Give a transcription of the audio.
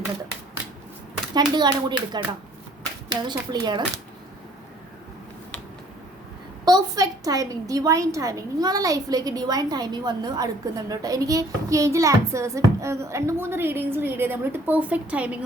രണ്ട് കാർഡും കൂടി എടുക്കാം കേട്ടോ. ഞാനൊന്ന് ഷഫിൾ ചെയ്യാണ്. Perfect timing, divine timing. നിങ്ങളുടെ ലൈഫിലേക്ക് ഡിവൈൻ ടൈമിംഗ് വന്ന് അടുക്കുന്നുണ്ട് കേട്ടോ. എനിക്ക് Angel answers 2-3 readings read ചെയ്ത് നമ്മളിട്ട് പെർഫെക്റ്റ് ടൈമിംഗ്.